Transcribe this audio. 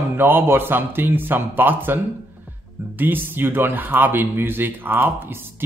Knob or something, some button. This you don't have in MusicUp.